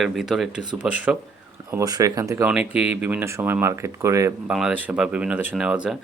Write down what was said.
এর ভিতরে একটি সুপার শপ। অবশ্য এখান থেকে অনেকেই বিভিন্ন সময় মার্কেট করে বাংলাদেশে বা বিভিন্ন দেশে নেওয়া যায়।